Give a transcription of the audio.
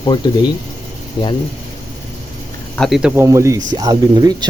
For today. Yan. At ito po muli si Alvin Rich.